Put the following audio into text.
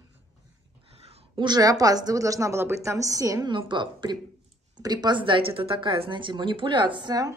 Уже опаздываю, должна была быть там 7, но припоздать это такая, знаете, манипуляция.